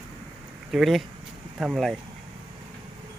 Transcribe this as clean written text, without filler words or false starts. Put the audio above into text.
จูดี้ทำอะไร